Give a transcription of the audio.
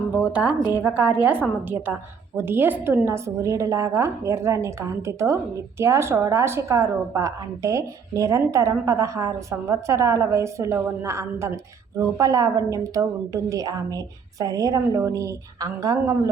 సంభూత దేవకార్య సముద్యత. ఉదయిస్తున్న సూర్యుడిలాగా ఎర్రని కాంతితో నిత్యా షోడశికారూప అంటే నిరంతరం 16 సంవత్సరాల వయస్సులో ఉన్న అందం, రూపలావణ్యంతో ఉంటుంది ఆమె. శరీరంలోని అంగాంగంలో.